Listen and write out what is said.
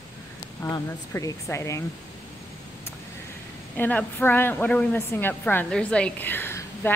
That's pretty exciting. And up front, what are we missing up front? There's like